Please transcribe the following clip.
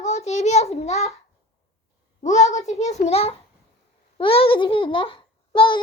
꽃이 피었습니다. 무화꽃이 피었습니다. 무화꽃이 피었습니다. 무화꽃이.